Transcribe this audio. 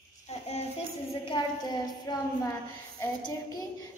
This is a card from Turkey.